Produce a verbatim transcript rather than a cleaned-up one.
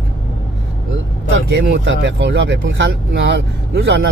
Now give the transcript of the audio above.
Tao kế mua tờ bè cầu ra bè phân khăn nó lúc rồi.